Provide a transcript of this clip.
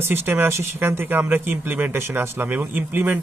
সিস্টেমে আসি, সেখান থেকে আমরা কি ইমপ্লিমেন্টেশনে আসলাম এবং ইমপ্লিমেন্ট।